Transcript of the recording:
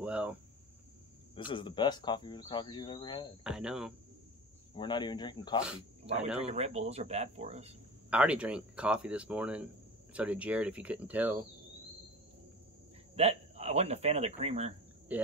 Well. This is the best coffee with the Crockers you've ever had. I know. We're not even drinking coffee. Why are we drinking Red Bull? Those are bad for us. I already drank coffee this morning. So did Jared, if you couldn't tell. That I wasn't a fan of the creamer.